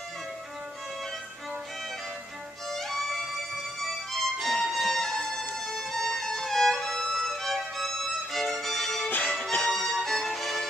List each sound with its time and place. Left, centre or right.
2.7 s music: centre
5.7 s violin: centre
9.1 s music: left
9.7 s music: centre